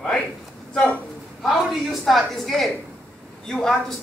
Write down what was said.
Right? So, how do you start this game? You are to